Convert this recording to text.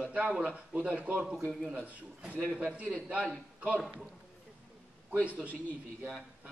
Tavola o dal corpo che ognuno ha il suo. Si deve partire dal corpo. Questo significa